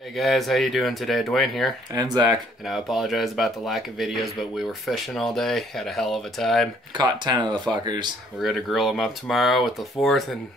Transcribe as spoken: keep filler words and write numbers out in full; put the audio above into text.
Hey guys, how you doing today? Dwayne here. And Zach. And I apologize about the lack of videos, but we were fishing all day, had a hell of a time. Caught ten of the fuckers. We're gonna grill them up tomorrow with the fourth and